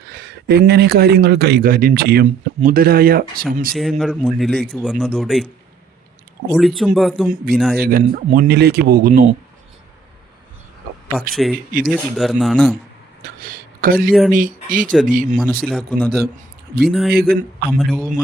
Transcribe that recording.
എങ്ങനെ കാര്യങ്ങൾ കൈകാര്യം ചെയ്യും മുതലായ സംശയങ്ങൾ മുന്നിലേക്ക് വന്നതോടെ ഒളിച്ചും പാത്തും വിനായകൻ മുന്നിലേക്ക് പോകുന്നു. പക്ഷേ ഇതേ തുടർന്നാണ് കല്യാണി ഈ ചതി മനസ്സിലാക്കുന്നത്. വിനായകൻ അമലുവുമായി.